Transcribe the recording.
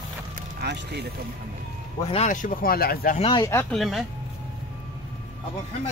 عاشت إيدك أبو محمد. وهنا شوف اخوان الأعزاء، هنا اقلمه أبو محمد.